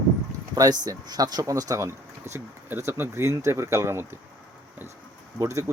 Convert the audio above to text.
Price same 750 টাকা only. এটা হচ্ছে আপনার গ্রিন টাইপের কালারের মধ্যে, বডিতে।